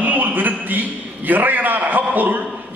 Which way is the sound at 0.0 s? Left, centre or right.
Right.